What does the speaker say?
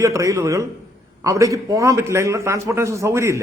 ട്രെയിലറുകൾ അവിടേക്ക് പോകാൻ പറ്റില്ല, അതിനുള്ള ട്രാൻസ്പോർട്ടേഷൻ സൗകര്യമില്ല.